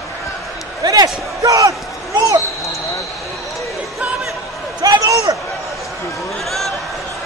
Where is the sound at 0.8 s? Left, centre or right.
Right.